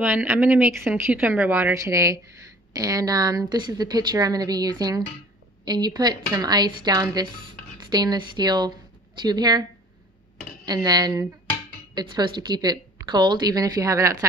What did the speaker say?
I'm going to make some cucumber water today, and this is the pitcher I'm going to be using. And you put some ice down this stainless steel tube here, and then it's supposed to keep it cold even if you have it outside.